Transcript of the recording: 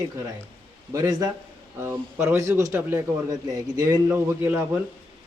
खरं आहे. बरेचदा परवाचीच गोष्ट आपल्या एका वर्गातली आहे की देवेनला उभं केलं आपण.